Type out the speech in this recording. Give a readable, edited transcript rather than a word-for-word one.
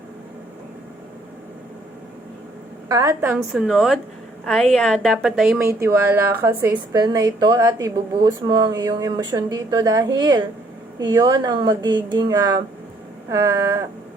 At ang sunod ay dapat ay may tiwala ka sa spell na ito at ibubuhos mo ang iyong emosyon dito dahil iyon ang magiging